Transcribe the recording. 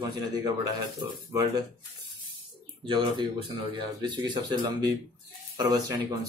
कौन सी नदी का बड़ा है, तो वर्ल्ड ज्योग्राफी का क्वेश्चन हो गया। विश्व की सबसे लंबी पर्वत श्रेणी कौन